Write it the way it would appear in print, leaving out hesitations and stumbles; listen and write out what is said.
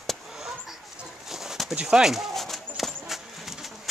What'd you find?